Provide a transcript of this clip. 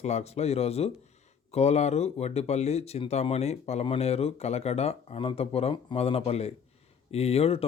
లాక్స్లో ఈరోజు కోలారు, వడ్డిపల్లి, చింతామణి, పలమనేరు, కలకడ, అనంతపురం, మదనపల్లి ఈ 7.